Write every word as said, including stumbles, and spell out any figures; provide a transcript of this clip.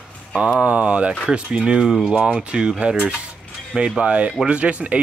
Ah, that crispy new long tube headers made by, what is Jason?